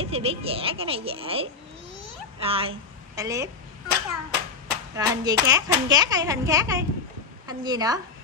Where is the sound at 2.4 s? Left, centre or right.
Centre.